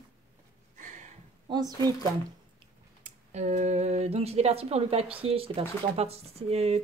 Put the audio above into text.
Ensuite, donc j'étais partie pour le papier, j'étais partie en partie.